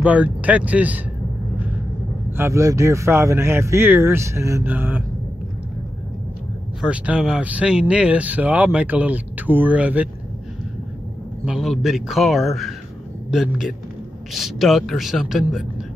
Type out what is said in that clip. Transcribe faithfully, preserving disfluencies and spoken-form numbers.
Bird, Texas. I've lived here five and a half years, and uh, first time I've seen this, so I'll make a little tour of it. My little bitty car doesn't get stuck or something, but.